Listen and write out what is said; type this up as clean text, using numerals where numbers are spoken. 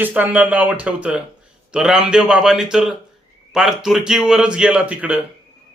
पाकिस्तानला नावं ठेवतं, तर रामदेव बाबांनी तर पार तुर्कीवरच गेला तिकडं.